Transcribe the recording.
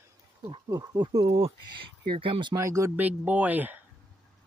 Here comes my good big boy.